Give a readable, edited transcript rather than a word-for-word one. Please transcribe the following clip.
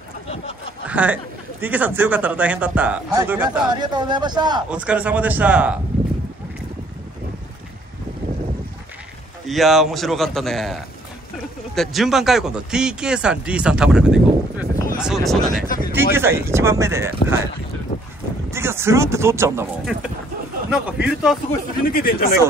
はい。TK さん強かったら大変だった。はい、ちょうどよかった。皆さんありがとうございました。お疲れ様でした。いやー面白かったね。で順番変えよう、今度 TK さん、D さん、田村君でいこう。そうだね。TK さん1番目で、はい。TK さんスルーって取っちゃうんだもん。なんかフィルターすごいすり抜けてんじゃないか。